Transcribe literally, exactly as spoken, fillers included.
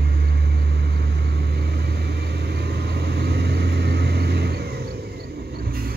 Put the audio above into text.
(no speech)